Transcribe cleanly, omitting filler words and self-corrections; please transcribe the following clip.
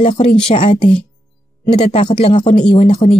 Ko rin siya, ate. Natatakot lang ako na iwan ako ni